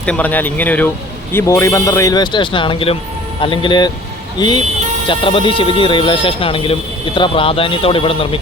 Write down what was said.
സത്യം പറഞ്ഞാൽ ഇങ്ങനെയൊരു ഈ ബോറിബന്ദർ റെയിൽവേ സ്റ്റേഷൻ ആണെങ്കിലും അല്ലെങ്കിൽ ഈ ഛത്രപതി ശിവജി റെയിൽവേ സ്റ്റേഷൻ ആണെങ്കിലും ഇത്ര പ്രാധാന്യത്തോടെ ഇവിടെ.